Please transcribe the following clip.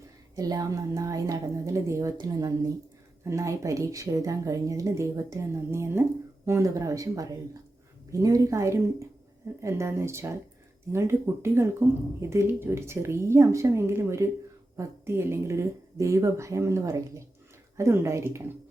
എല്ലാം നന്നായി നടന്നതിന് ദൈവത്തിന് നന്ദി, നന്നായി പരീക്ഷ എഴുതാൻ കഴിഞ്ഞതിന് ദൈവത്തിന് നന്ദി എന്ന് 3 പ്രാവശ്യം പറയുക. പിന്നെ ഒരു കാര്യം എന്താണെന്ന് വെച്ചാൽ, നിങ്ങളുടെ കുട്ടികൾക്കും ഇതിൽ ഒരു ചെറിയ അംശമെങ്കിലും ഒരു ഭക്തി അല്ലെങ്കിൽ ഒരു ദൈവഭയം എന്ന് പറയില്ലേ, അതുണ്ടായിരിക്കണം.